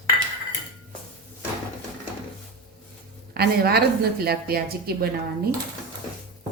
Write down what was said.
આને વાર જ નથી લાગતી આ ચીક્કી બનાવવાની.